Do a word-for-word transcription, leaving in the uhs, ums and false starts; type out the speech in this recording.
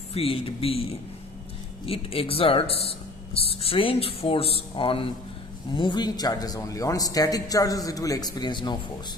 Field B, it exerts strange force on moving charges only. On static charges it will experience no force.